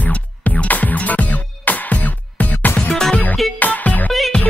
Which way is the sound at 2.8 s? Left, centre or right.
Centre.